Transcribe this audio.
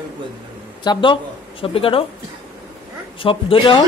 চাপ দাও, সবটি কাটো, সব ধরে।